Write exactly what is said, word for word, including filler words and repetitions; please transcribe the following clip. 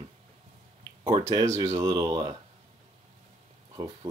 Cortez, who's a little, uh, hopefully.